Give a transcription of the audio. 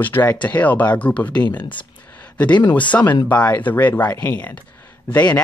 Was dragged to hell by a group of demons. The demon was summoned by the Red Right Hand. They and